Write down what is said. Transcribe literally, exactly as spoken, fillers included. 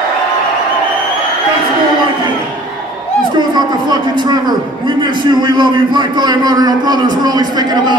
That's more like it. This goes out to fucking Trevor. We miss you. We love you. Black Dahlia Murder, your brothers. We're always thinking about.